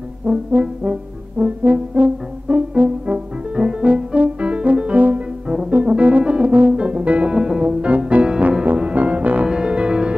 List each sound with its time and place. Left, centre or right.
0.5 s brass instrument: right
3.5 s music: right